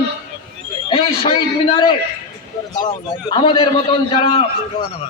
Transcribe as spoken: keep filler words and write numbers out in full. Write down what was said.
এই শহীদ মিনারে আমাদের মতন যারা।